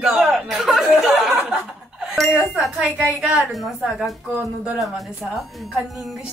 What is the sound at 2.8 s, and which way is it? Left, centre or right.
Speech, centre.